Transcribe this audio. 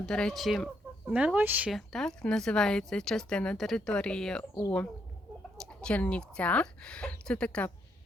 До речі, Нарощі, так, називається частина території у Чернівцях. Це така